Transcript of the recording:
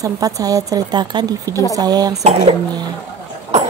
Sempat saya ceritakan di video saya yang sebelumnya.